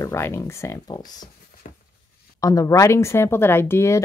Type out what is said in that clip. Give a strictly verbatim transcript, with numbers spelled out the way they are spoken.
Writing samples. On the writing sample that I did